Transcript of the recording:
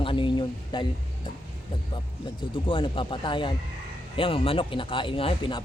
Ano yun dahil nagduduguan, nagpapatayan. Yan, ang manok, kinakain nga yun,